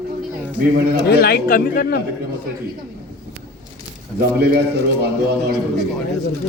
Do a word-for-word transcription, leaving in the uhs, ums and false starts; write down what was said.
मी म्हणेन आपल्या लाईट कमी कर ना. कार्यक्रमासाठी जमलेल्या सर्व बांधवांना आणि भगिनी.